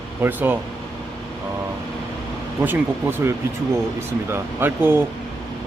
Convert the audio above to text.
벌써 도심 곳곳을 비추고 있습니다. 맑고.